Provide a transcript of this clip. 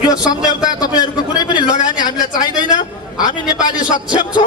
यो सम्झौता तपाईहरुको कुनै पनि लगानी हामीलाई चाहिँदैन। हामी नेपाली सक्षम छौँ।